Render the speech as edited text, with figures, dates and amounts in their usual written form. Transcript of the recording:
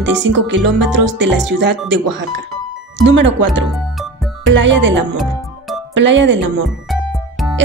5 kilómetros de la ciudad de Oaxaca. Número 4. Playa del Amor. Playa del Amor.